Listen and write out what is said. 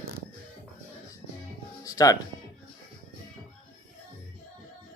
Start.